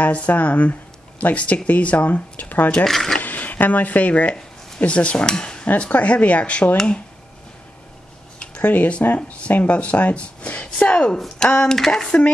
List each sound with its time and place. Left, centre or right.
0.0 s speech: left
2.9 s speech: centre
3.2 s speech: left
5.2 s speech: centre
5.8 s speech: left
8.4 s speech: left
11.7 s a sound: centre